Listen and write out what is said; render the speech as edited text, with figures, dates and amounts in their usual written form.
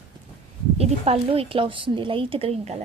ఇది పళ్ళు ఇట్లా వస్తుంది, light green colour.